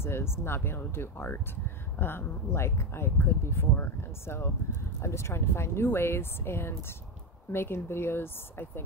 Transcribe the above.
Is not being able to do art like I could before. And so I'm just trying to find new ways, and making videos, I think,